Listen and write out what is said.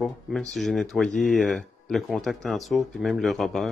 Même si j'ai nettoyé le contact en dessous, puis même le rubber.